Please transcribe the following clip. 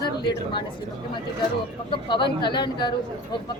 Leader Manyashri ముఖ్యమంత్రి గారు, ఒక పక్క పవన్ కళ్యాణ్ గారు, ఒక పక్క.